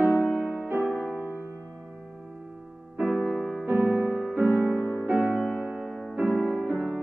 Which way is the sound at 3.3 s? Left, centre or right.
Centre.